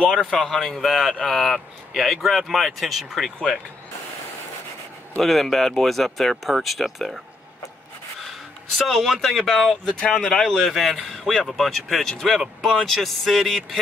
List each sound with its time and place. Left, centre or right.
0.1 s speech: centre
5.2 s speech: centre
8.2 s speech: centre
9.8 s speech: left
10.1 s speech: centre
10.7 s speech: centre